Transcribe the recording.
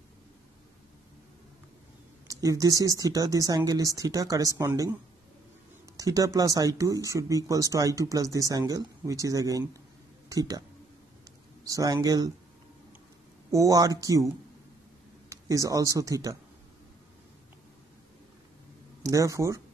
If this is theta, this angle is theta corresponding. Theta plus I2 should be equals to I2 plus this angle, which is again theta. So angle ORQ is also theta. Therefore,